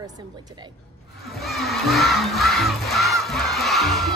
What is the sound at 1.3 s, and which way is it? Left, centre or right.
Crowd, centre.